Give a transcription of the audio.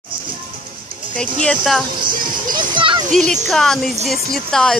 Какие-то пеликаны здесь летают.